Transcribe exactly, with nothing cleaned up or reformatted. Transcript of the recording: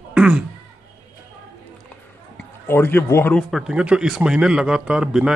और ये वो हरूफ कटेंगे जो इस महीने लगातार बिना।